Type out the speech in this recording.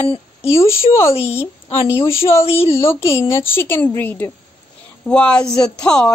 Unusually looking chicken breed was thought.